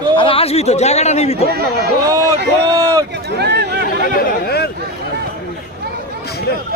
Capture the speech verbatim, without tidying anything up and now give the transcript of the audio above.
আরে আসবি তো, জায়গাটা নিবি তো।